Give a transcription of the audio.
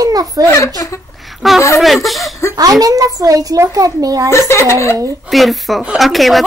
In the fridge. Oh, fridge. I'm in the fridge. Look at me. I'm scary. Beautiful. Okay, let's.